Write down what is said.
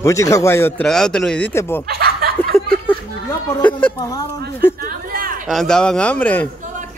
Puchica, guayo, tragado te lo hiciste, po. Andaban hambre.